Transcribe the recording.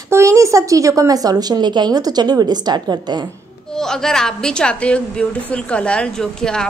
तो इन्हीं सब चीज़ों का मैं सॉल्यूशन लेके आई हूँ। तो चलिए वीडियो स्टार्ट करते हैं। तो अगर आप भी चाहते हो एक ब्यूटीफुल कलर जो कि